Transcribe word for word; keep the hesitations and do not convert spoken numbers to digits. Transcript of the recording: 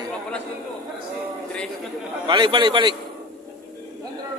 Balik, balik, balik.